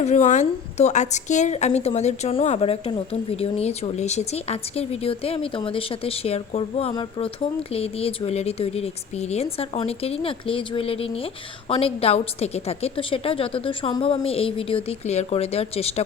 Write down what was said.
Everyone, তো আজকের আমি তোমাদের জন্য আবারও একটা নতুন ভিডিও নিয়ে চলে এসেছি। আজকের ভিডিওতে আমি তোমাদের সাথে শেয়ার করব আমার প্রথম ক্লে দিয়ে জুয়েলারি তৈরির এক্সপিরিয়েন্স। আর অনেকেরই না ক্লে জুয়েলারি নিয়ে অনেক ডাউটস থেকে থাকে, তো সেটা যতদূর সম্ভব আমি এই ভিডিওতেই ক্লিয়ার করে দেওয়ার চেষ্টা।